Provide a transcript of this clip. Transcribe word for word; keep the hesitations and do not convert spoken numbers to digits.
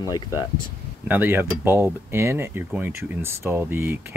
Like that. Now that you have the bulb in, you're going to install the